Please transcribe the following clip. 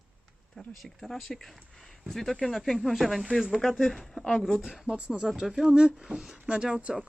Tarasik, tarasik. Z widokiem na piękną zieleń. Tu jest bogaty ogród, mocno zadrzewiony. Na działce.